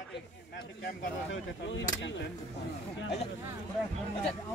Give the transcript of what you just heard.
माथि क्याम्प गर्दा चाहिँ।